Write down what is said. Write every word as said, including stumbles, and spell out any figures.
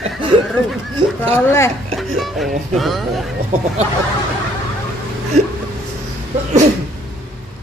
Baru. Ora oleh. Oh.